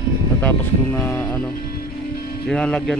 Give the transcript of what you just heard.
Natapos ko na ano, linalagyan.